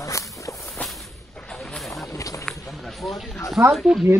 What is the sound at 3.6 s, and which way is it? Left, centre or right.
Speech, centre.